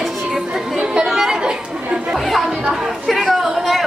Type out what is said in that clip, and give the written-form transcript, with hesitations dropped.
주시길 부탁드립니다. 감사합니다. 그리고 오늘.